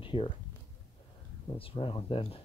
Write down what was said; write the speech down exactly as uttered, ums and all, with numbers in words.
Here. It's round then.